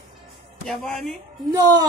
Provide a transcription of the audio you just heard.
You have honey? No.